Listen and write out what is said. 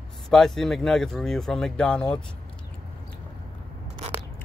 Spicy McNuggets review from McDonald's.